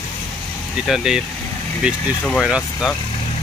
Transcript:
ইটালির বৃষ্টির সময় রাস্তা।